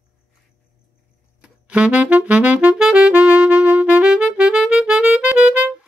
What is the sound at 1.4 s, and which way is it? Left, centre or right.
Music, centre.